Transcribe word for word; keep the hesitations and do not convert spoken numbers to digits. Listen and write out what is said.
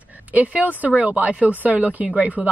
It feels surreal, but I feel so lucky and grateful that